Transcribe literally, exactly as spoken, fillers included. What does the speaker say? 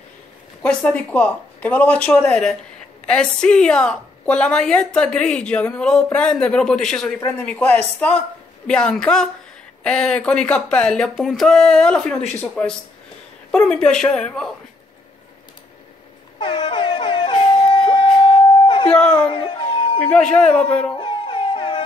Questa di qua, che ve lo faccio vedere, è sia quella maglietta grigia che mi volevo prendere, però poi ho deciso di prendermi questa bianca, eh, con i cappelli appunto, e alla fine ho deciso questo. Però mi piaceva. Piango, mi piaceva però.